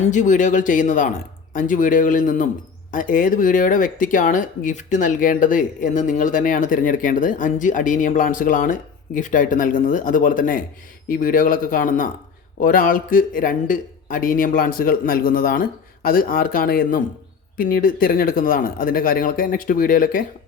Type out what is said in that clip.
5 വീഡിയോകൾ ചെയ്യുന്നതാണ്. 5 വീഡിയോകളിൽ നിന്നും ഏത് വീഡിയോയുടെ വ്യക്തിക്കാണ് ഗിഫ്റ്റ് നൽകേണ്ടത് എന്ന് നിങ്ങൾ തന്നെയാണ് തിരഞ്ഞെടുക്കേണ്ടത്. 5 അഡീനിയം പ്ലാന്റ്സുകളാണ് ഗിഫ്റ്റായിട്ട് നൽകുന്നത്. അതുപോലെ തന്നെ ഈ വീഡിയോകളൊക്കെ കാണുന്ന ഒരാൾക്ക് 2 അഡീനിയം പ്ലാന്റ്സുകൾ നൽകുന്നതാണ്. അത് ആർക്കാണ് എന്നും പിന്നീട് തിരഞ്ഞെടുക്കുന്നതാണ്. അതിന്റെ കാര്യങ്ങളൊക്കെ നെക്സ്റ്റ് വീഡിയോയിലൊക്കെ.